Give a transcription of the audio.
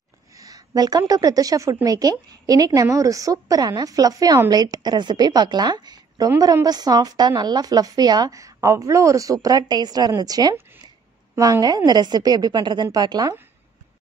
Welcome to Prathusha food making. இன்றைக்கி நம்ம ஒரு சூப்பரான fluffy omelette recipe பார்க்கலாம். ரொம்ப ரொம்ப சாஃப்டாக நல்லா ஃப்ளஃபியாக அவ்வளோ ஒரு சூப்பராக டேஸ்ட்டாக இருந்துச்சு. வாங்க இந்த ரெசிபி எப்படி பண்ணுறதுன்னு பார்க்கலாம்.